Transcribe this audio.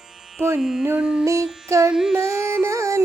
പൊന്നുണ്ണി കണ്ണനാൽ.